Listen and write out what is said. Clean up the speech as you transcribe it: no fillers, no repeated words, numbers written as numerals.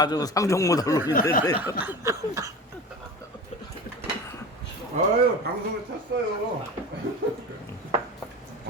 아주 상종 못할 놈인데. 아유, 방송을 쳤어요.